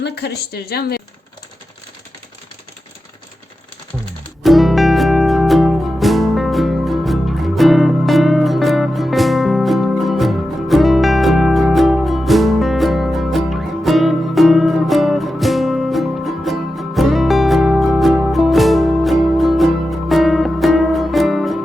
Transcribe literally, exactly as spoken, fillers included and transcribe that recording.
Karıştıracağım ve.